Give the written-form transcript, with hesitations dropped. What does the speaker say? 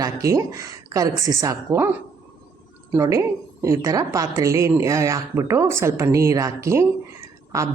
ಹಾಕಿ ಕರಗಿಸಿ ಸಾಕು. ನೋಡಿ, ಈ ಥರ ಪಾತ್ರೆಯಲ್ಲಿ ಹಾಕ್ಬಿಟ್ಟು ಸ್ವಲ್ಪ ನೀರು ಹಾಕಿ ಆ.